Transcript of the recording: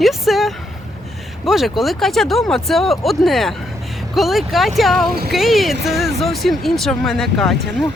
І все. Боже, коли Катя вдома, це одне. Коли Катя в Києві, це зовсім інша в мене Катя. Ну,